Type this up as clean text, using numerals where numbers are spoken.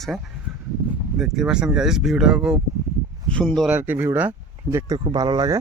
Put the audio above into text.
দেখতে পাচ্ছেন গাইস, ভিউটা খুব সুন্দর আর কি, ভিউটা দেখতে খুব ভালো লাগে।